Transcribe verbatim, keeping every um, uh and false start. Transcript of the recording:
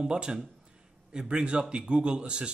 Button, it brings up the Google Assistant.